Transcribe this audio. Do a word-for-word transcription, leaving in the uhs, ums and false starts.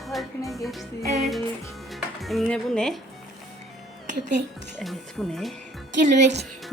Harfine geçtik. Evet. Emine, bu ne? Köpek. Evet, bu ne? Kelebek.